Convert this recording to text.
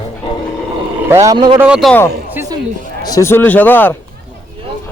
ভাই, আপনার কত কত? 46,000।